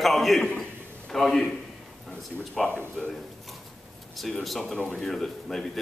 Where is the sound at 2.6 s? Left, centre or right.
Centre.